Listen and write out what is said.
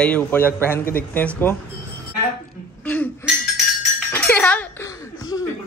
ये ऊपर जाकर पहन के देखते हैं इसको।